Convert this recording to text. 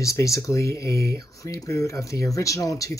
It's basically a reboot of the original